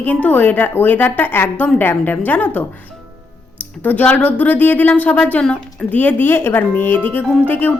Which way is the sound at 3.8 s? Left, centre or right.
Left.